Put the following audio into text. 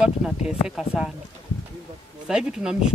Tunateseka sana. Sasa hivi tunamshukuru.